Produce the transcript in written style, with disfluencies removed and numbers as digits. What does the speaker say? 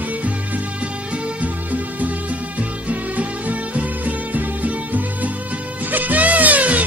(no speech)